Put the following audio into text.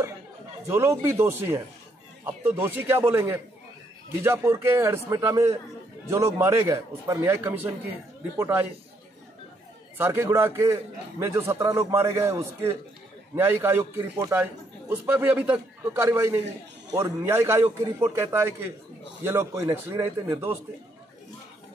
जो लोग भी दोषी हैं, अब तो दोषी क्या बोलेंगे, बीजापुर के एडसमेटा में जो लोग मारे गए उस पर न्यायिक कमीशन की रिपोर्ट आई। सारकेगुड़ा के में जो 17 लोग मारे गए उसके न्यायिक आयोग की रिपोर्ट आई, उस पर भी अभी तक तो कार्रवाई नहीं हुई। और न्यायिक आयोग की रिपोर्ट कहता है कि ये लोग कोई नक्सली नहीं थे, निर्दोष थे।